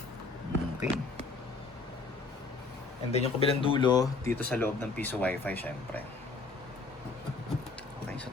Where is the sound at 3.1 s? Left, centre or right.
Centre.